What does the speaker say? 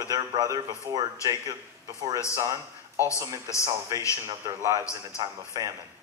Their brother, before Jacob, before his son, also meant the salvation of their lives in a time of famine.